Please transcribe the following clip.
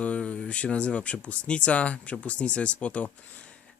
się nazywa przepustnica. Przepustnica jest po to,